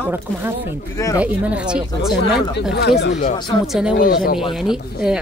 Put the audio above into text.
وراكم عارفين دائما أختي الثمن رخيص في متناول الجميع، يعني.